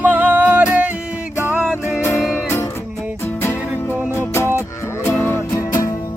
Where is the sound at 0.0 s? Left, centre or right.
Right.